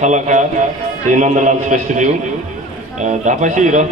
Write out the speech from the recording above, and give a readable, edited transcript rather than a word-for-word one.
सल्लाहकार झी नन्दलाल श्रेष्ठज्यू, धापासी।